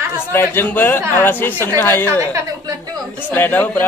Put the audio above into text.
स्प्राइटजोंबो आलासि सोंनो हायो। स्प्राइटआबो बिराद।